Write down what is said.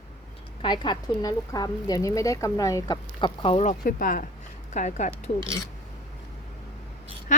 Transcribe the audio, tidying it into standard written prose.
ขายขาดทุนนะลูกค้า เดี๋ยวนี้ไม่ได้กำไรกับเขาหรอกพี่ป่าขายขาดทุน